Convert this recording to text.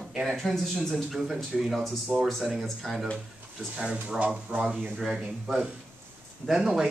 And it transitions into movement two. You know, it's a slower setting. It's kind of just kind of groggy and dragging. But then the way